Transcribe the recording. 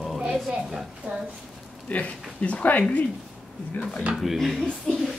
Very bad doctors. Yeah, he's quite angry. He's gonna angry.